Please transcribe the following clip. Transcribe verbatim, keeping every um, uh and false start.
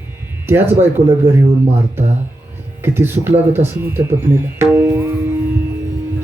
त्याच बायकोला घरी येऊन मारता, किती सुख लागत असेल त्या पत्नीला.